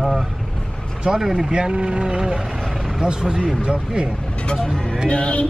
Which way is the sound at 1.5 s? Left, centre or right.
Right.